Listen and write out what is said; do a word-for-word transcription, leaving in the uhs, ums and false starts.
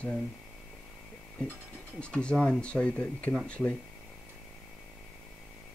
Um, it, it's designed so that you can actually.